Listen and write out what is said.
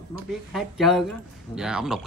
Nó biết hết trơn á. Dạ, ông đọc.